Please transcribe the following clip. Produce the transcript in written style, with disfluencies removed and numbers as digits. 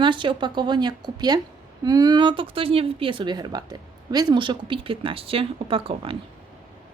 15 opakowań jak kupię, no to ktoś nie wypije sobie herbaty. Więc muszę kupić 15 opakowań.